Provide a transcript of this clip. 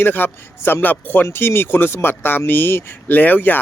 นะครับสำหรับคนที่มีคุณสมบัติตามนี้ แล้วอยาก